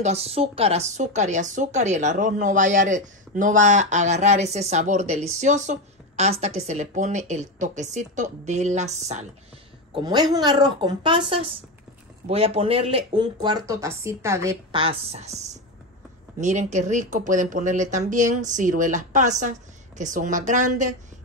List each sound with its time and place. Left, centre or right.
0.0 s speech: right